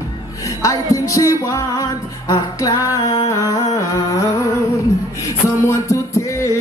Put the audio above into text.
I think she want a clown, someone to take.